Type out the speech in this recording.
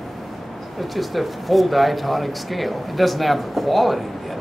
It's just a full diatonic scale. It doesn't have the quality yet.